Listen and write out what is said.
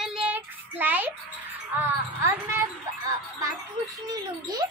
एक स्लाइम और मैं बाकी कुछ नहीं लूँगी।